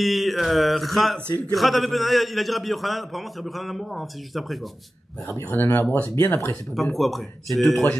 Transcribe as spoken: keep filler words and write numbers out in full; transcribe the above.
Euh, C'est Khadav Ben il a dit Rabbi Yochanan, apparemment c'est Rabbi Yochanan Amora, hein, c'est juste après quoi. Rabbi Yochanan Amora, c'est bien après, c'est pas, pas beaucoup après. C'est deux, trois.